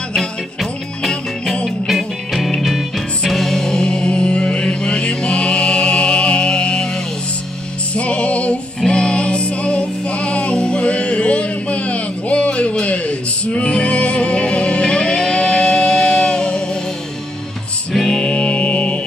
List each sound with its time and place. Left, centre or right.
0.6 s music: centre; by 6.9 s left
7.9 s music: left
17.9 s music: centre
18.2 s music: left